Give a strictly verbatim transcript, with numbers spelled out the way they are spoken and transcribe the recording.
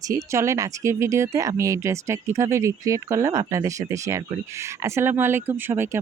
চলেন আজকের ভিডিওতে আমি এই ড্রেসটা কিভাবে রিক্রিয়েট করলাম আপনাদের সাথে শেয়ার করি। আসসালামু আলাইকুম, সবাই।